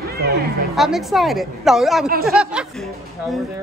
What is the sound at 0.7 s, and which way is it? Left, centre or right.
A woman's voice, centre.